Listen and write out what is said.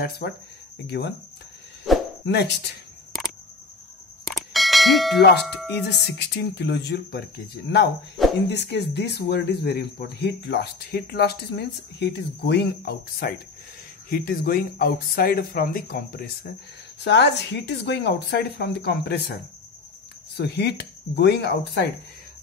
That's what given. Next, heat lost is 16 kilojoule per kg. Now in this case, this word is very important, heat lost. Heat lost means heat is going outside. Heat is going outside from the compressor. So as heat is going outside from the compressor, so heat going outside.